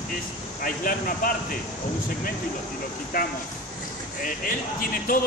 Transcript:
Es aislar una parte o un segmento y lo quitamos. Él tiene todo.